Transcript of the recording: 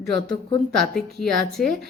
যতক্ষণ তাতে কি আছে।